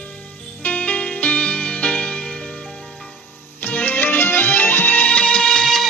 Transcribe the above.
(no speech)